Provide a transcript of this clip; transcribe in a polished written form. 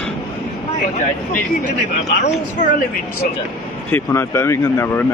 Mate, I fucking deliver barrels for a living, son. People know Birmingham, they'll remember.